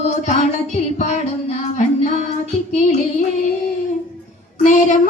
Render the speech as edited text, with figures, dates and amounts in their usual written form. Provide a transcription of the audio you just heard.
താളത്തിൽ പാടുന്ന വണ്ണാത്തിക്കിളിയേ. നേരം.